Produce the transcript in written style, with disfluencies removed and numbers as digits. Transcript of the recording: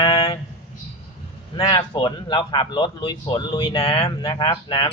หน้าฝนเราขับรถลุยฝนลุยน้ำนะครับน้ำ